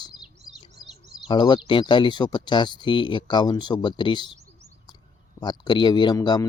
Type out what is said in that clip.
હળવદ 4350થી 5132. વાત કરીએ વિરમગામની.